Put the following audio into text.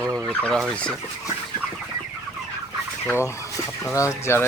ভালোভাবে করা হয়েছে। তো আপনারা যারা